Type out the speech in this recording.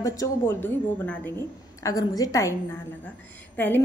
बच्चों को बोल दूंगी, वो बना देंगे अगर मुझे टाइम ना लगा। पहले।